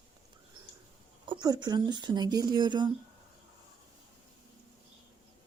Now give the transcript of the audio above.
O pırpırın üstüne geliyorum.